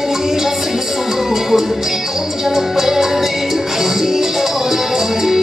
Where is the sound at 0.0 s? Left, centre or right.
Centre.